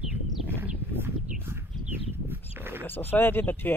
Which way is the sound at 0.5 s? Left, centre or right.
Right.